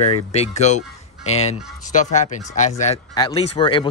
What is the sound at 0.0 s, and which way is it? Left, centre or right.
Speech, left.